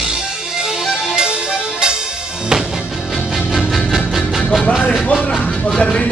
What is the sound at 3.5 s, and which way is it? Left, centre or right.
Music, centre.